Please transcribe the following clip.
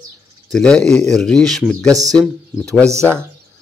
تلاقي الريش متجسم متوزع.